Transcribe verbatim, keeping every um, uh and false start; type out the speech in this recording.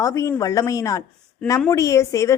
ஆவியின் வல்லமையினால் நம்முடைய சேவ.